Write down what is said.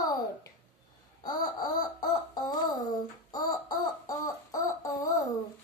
O O O O O O O O O.